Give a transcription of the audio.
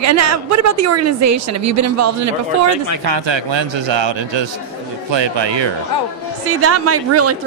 And what about the organization? Have you been involved in it before? Or take my contact lenses out and just play it by ear. Oh, see, that might really throw